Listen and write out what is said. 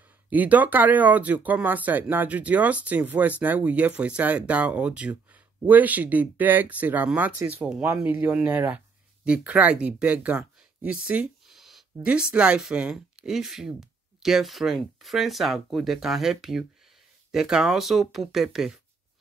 E don carry audio come outside. Na Judy Austin voice na we hear for inside that audio, wey she dey beg Sarah Martins for 1 million naira. Dey cry, dey beg am. You see, this life, if you get friend, friends are good. They can help you. They can also put pepper.